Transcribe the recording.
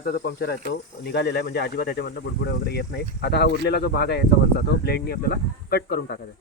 जो पंक्चर आहे तो निघालेला आहे, म्हणजे अजिबात त्याच्यामधनं बुडबुडे वगैरे येत नाही. आता हा उरलेला जो भाग आहे याचा वरचा, तो ब्लेडनी आपल्याला कट करून टाकायचा आहे.